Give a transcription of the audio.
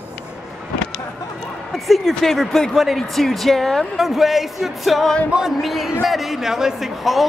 Let's sing your favorite Blink-182 jam. Don't waste your time on me. Ready? Now let's sing whole.